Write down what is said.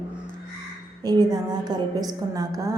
ఈ విధంగా కలిపేసుకున్నాక.